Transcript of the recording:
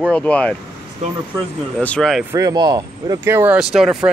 Worldwide. Stoner prisoners. That's right. Free them all. We don't care where our stoner friends.